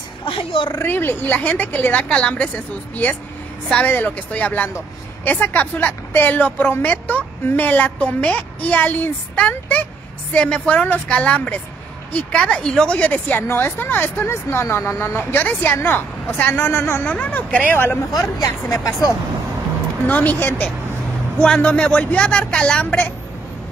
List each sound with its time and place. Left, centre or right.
0.8 s a woman's voice: left
13.5 s speech: left
17.0 s a woman's voice: left
18.1 s speech: left
20.1 s a woman's voice: left
22.8 s a woman's voice: left